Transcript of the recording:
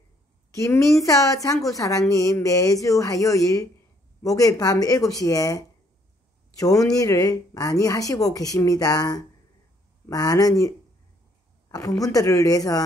김민서 장구사랑님 매주 화요일 목요일 밤 7시에 좋은 일을 많이 하시고 계십니다. 많은 아픈 분들을 위해서.